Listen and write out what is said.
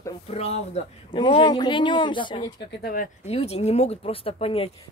Правда. Боже, я не могу никогда понять, как этого люди не могут просто понять.